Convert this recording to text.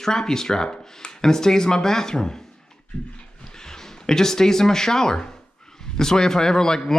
StrappyStrap, and it stays in my bathroom. It just stays in my shower. This way, if I ever like